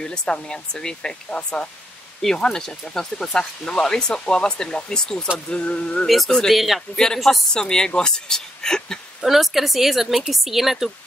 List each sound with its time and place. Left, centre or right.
0.0 s speech: centre
5.5 s speech: left
6.0 s a woman's voice: centre
7.5 s speech: centre
9.2 s a woman's voice: centre